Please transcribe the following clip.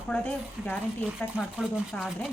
ಮಾಡ್ಕೊಳ್ಳೋದೇ guarantee air pack ಮಾಡ್ಕೊಳ್ಳೋದು ಅಂತ ಆದರೆ.